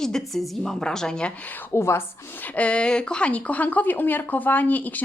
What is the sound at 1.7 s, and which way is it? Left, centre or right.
Speech, left.